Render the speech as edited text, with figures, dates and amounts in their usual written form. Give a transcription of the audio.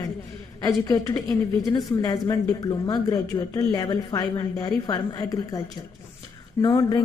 Educated in business management, diploma, graduate level 5 in dairy farm agriculture. No drink.